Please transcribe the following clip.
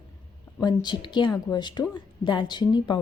ಒಂದು ಚಿಟಿಕೆ ಆಗುವಷ್ಟು ದಾಲ್ಚಿನ್ನಿ.